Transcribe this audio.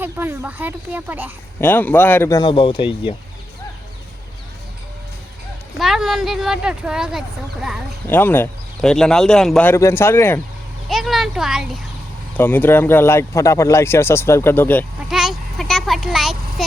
પણ 12 રૂપિયા પડ્યા. એમ 12 રૂપિયાનો બહુ થઈ ગયો. બાળ મંદિરમાં તો થોડાક જ છોકરા આવે. એમ ને? તો એટલે નાલ દે ને 12 રૂપિયાની સારી રહે ને. એકલા તો હાલ દે. તો મિત્રો, એમ કે લાઈક, ફટાફટ like, share, subscribe કરી દો કે. ફટાફટ લાઈક.